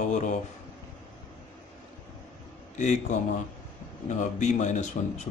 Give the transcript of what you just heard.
Power of a comma b minus 1. So.